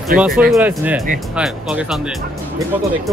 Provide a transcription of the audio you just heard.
今それぐらいですね。はい、おかげさんで。ってことで今日。